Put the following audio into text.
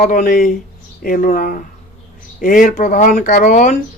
উৎপাদনে এলো না। এর প্রধান কারণ